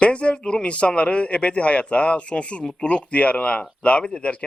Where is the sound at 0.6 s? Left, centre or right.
Left.